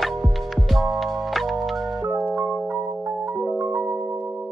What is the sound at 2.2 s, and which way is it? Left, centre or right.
Music, centre.